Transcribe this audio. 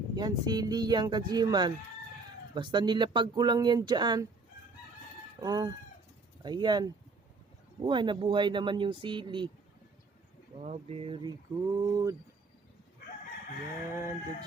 Yan, sili yan, kajiman. Basta nilapag ko lang yan dyan. Oh, ayan. Buhay na buhay naman yung sili. Wow, very good. Yan.